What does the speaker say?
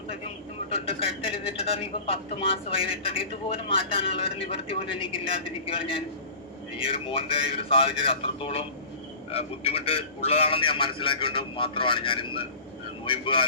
ബുദ്ധിമുട്ടുണ്ട്. കഴുത്തിൽ ഇതിട്ടിട്ടാണ് ഇപ്പൊ 10 മാസമായി ഇതിട്ടിട്ട് ഇതുപോലെ മാറ്റാനുള്ള ഒരു നിവൃത്തി പോലും എനിക്കില്ലാതിരിക്കുകയാണ് ഞാൻ. ഈ ഒരു മോന്റെ ഈ ഒരു സാഹചര്യം അത്രത്തോളം ബുദ്ധിമുട്ട് ഉള്ളതാണെന്ന് ഞാൻ മനസ്സിലാക്കിക്കൊണ്ട് മാത്രമാണ് ഞാൻ ഇന്ന് നോയമ്പ്.